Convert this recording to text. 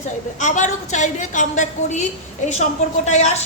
চাইবে, আবারও চাইবে কাম ব্যাক করি, এই সম্পর্কটাই আসি।